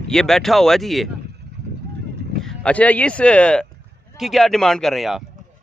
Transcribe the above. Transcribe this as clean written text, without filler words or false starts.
ये बैठा हुआ है जी ये। अच्छा, ये इस की क्या डिमांड कर रहे हैं आप?